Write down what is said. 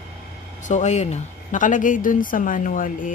So, ayun na. Nakalagay dun sa manual.